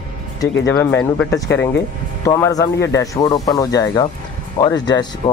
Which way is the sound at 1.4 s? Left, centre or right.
Left.